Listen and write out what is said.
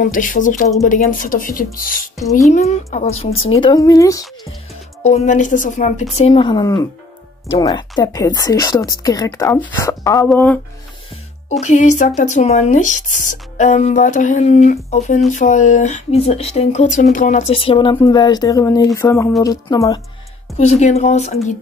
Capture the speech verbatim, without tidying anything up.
Und ich versuche darüber die ganze Zeit auf YouTube zu streamen, aber es funktioniert irgendwie nicht. Und wenn ich das auf meinem P C mache, dann, Junge, der P C stürzt direkt ab. Aber okay, ich sag dazu mal nichts. Ähm, weiterhin auf jeden Fall, wie ich den kurz mit dreihundertsechzig Abonnenten wäre ich der, wenn ihr die voll machen würdet. Nochmal Grüße gehen raus an die